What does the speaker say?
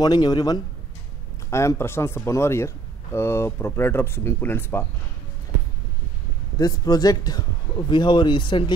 Morning everyone. I am Prashant Sappanwar here, proprietor of Swimming Pool and Spa. This project we have recently